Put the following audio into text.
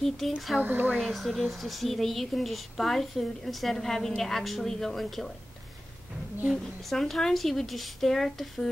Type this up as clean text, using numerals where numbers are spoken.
He thinks how glorious it is to see that you can just buy food instead of having to actually go and kill it. Sometimes he would just stare at the food.